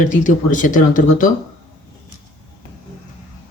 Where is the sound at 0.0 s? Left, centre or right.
Left.